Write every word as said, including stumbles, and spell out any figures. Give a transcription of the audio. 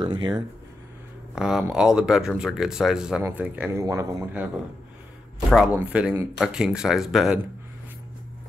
Room here. Um, all the bedrooms are good sizes. I don't think any one of them would have a problem fitting a king size bed.